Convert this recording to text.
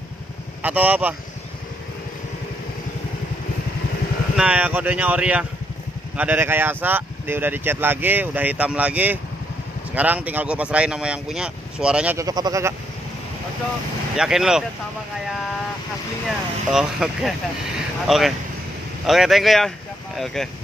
Atau apa? Nah ya kodenya ori ya. Nggak ada rekayasa, dia udah dicat lagi, udah hitam lagi. Sekarang tinggal gue pasrahin sama yang punya. Suaranya cocok apa kagak? Cocok. Yakin lo? Sama kayak aslinya. Oh, oke. Oke. Oke, thank you ya. Oke.